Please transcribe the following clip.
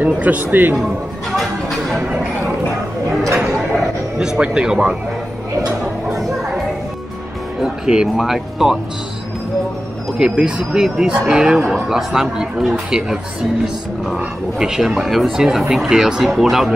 Interesting. This might take a while. Okay, my thoughts. Okay, basically this area was last time the old KFC's location, but ever since I think KFC pulled out.